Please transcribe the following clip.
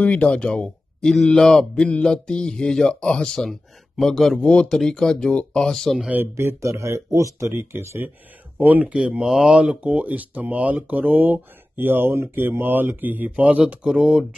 ना जाओ। इल्ला बिल्लती हिया अहसन, मगर वो तरीका जो अहसन है, बेहतर है, उस तरीके से उनके माल को इस्तेमाल करो या उनके माल की हिफाजत करो।